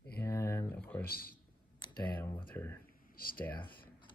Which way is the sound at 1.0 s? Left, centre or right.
Left.